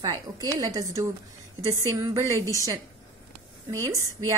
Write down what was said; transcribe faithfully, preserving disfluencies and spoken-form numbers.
Okay, let us do the simple addition. Means we are